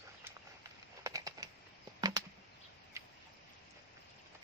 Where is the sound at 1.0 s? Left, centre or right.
Centre.